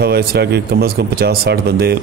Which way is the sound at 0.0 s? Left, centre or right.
Right.